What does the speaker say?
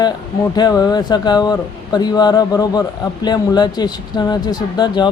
मोठ्या व्यावसायिकावर परिवाराबरोबर आपल्या मुलाचे शिक्षणाचे सुद्धा.